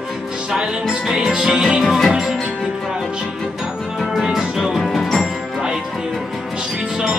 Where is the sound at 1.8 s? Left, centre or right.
Centre.